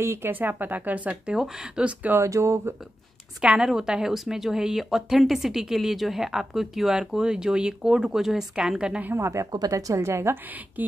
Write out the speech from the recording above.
ये कैसे आप पता कर सकते हो, तो उस जो स्कैनर होता है उसमें जो है ये ऑथेंटिसिटी के लिए जो है आपको QR को जो ये कोड को जो है स्कैन करना है, वहाँ पे आपको पता चल जाएगा कि।